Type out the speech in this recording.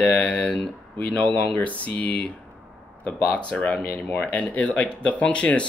Then we no longer see the box around me anymore. And it, like, the function is